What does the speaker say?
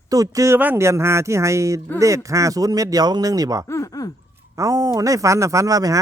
ตู้จื่อว่างเดือน 5 ที่ให้เลข 50 เม็ดเดียวว่างหนึ่งนี่บ่ เอ้า ในฝันน่ะ ฝันว่าไปหา